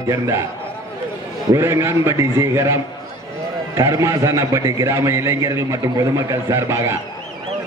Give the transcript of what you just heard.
சேர்ந்த உரங்கான்பட்டி சீகரம் தர்மாசனப்பட்டி கிராம இளைஞர்கள் மற்றும் பொதுமக்கள் சார்பாக.